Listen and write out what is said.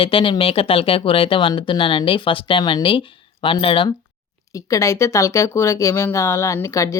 అయితే నేను మేక తలకాయ కూర అయితే వండుతున్నానండి. ఫస్ట్ టైం అండి వండడం. ఇక్కడైతే తలకాయ కూరకి ఏమేమి కావాలో అన్ని కట్.